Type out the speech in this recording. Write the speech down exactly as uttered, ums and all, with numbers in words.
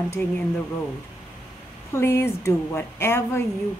In the road. Please do whatever you